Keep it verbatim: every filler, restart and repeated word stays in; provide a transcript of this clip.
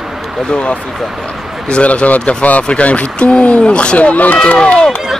כדור אפריקה. ישראל עכשיו התקפה, אפריקה עם חיתוך של לא טוב.